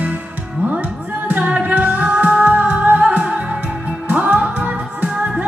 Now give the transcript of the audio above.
어쩌다가.